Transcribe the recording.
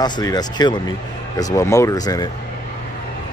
That's killing me is what motor's in it.